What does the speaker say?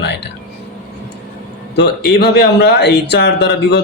না এটা। তো এইভাবে আমরা এই 4 দ্বারা বিভাজ্য।